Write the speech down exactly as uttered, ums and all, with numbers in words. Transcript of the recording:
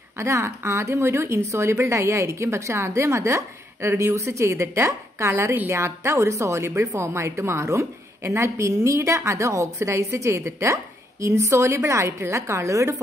അത് ആദ്യം ഒരു ഇൻസോല്യൂബിൾ ഡൈ ആയിരിക്കും, പക്ഷെ ആദ്യം അത് റെഡ്യൂസ് ചെയ്തിട്ട് കളർ ഇല്ലാത്ത ഒരു സോല്യൂബിൾ ഫോമായിട്ട് മാറും. എന്നാൽ പിന്നീട് അത് ഓക്സിഡൈസ് ചെയ്തിട്ട് ഇൻസോല്യൂബിൾ ആയിട്ടുള്ള കളേർഡ്.